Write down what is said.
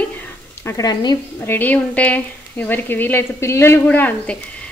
అక్కడ అన్నీ రెడీ ఉంటే ఎవరికి వీలైతే పిల్లలు కూడా అంతే.